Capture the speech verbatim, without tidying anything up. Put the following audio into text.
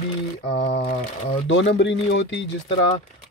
भी आ, दो नंबरी नहीं होती। जिस तरह।